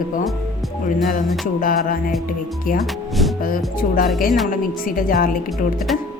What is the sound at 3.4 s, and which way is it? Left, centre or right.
Speech, left.